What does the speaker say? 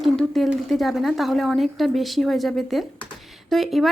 কিন্তু তেল দিতে যাবে না, তাহলে অনেকটা বেশি হয়ে যাবে তেল। তো এবার।